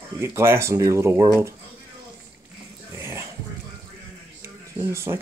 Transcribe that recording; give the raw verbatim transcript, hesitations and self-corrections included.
You get glass into your little world. Yeah. Just like